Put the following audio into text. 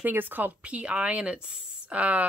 think it's called PI, and it's